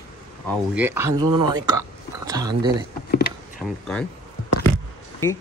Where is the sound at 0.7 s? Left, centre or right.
Centre.